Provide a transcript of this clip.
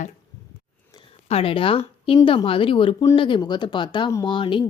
அடடா, இந்த மாதிரி ஒரு புன்னகை முகத்தை பார்த்தா மார்னிங்.